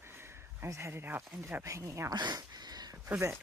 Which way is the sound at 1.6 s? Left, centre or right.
Right.